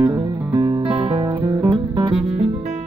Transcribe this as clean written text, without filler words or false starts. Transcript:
(no speech)